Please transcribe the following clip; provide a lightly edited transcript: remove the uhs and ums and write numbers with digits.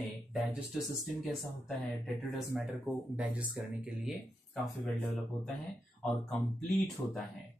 Digestive system कैसा होता है? डेट्रिटस मैटर को डाइजेस्ट करने के लिए काफी वेल डेवलप होता है और कंप्लीट होता है।